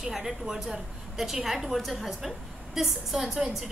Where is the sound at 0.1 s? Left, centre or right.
Centre.